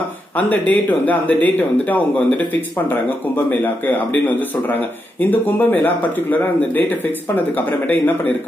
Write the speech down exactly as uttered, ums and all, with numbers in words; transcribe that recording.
அந்த டேட் வந்து அந்த டேட்டை வந்துட்டு அவங்க வந்துட்டு ஃபிக்ஸ் பண்றாங்க கும்பமேளாக்கு அப்படின்னு வந்து சொல்றாங்க. இந்த கும்பமேளா பர்டிகுலரா அந்த டேட்டை ஃபிக்ஸ் பண்ணதுக்கு அப்புறமேட்டா என்ன பண்ணிருக்காங்க?